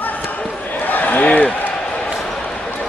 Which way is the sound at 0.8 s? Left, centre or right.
Left.